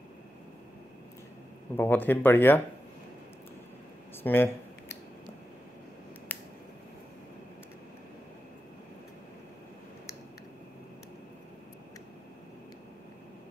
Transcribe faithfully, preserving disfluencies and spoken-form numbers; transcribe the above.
बहुत ही बढ़िया। इसमें।